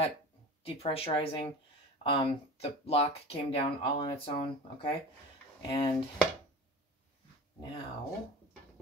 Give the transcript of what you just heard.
Depressurizing. The lock came down all on its own, okay? And now